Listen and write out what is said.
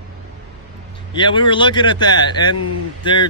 Yeah, we were looking at that, and they're